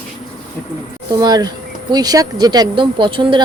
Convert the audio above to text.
তোমার পুঁই শাক, যেটা একদম পছন্দের।